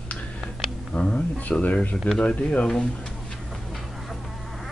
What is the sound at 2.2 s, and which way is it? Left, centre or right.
Speech, left.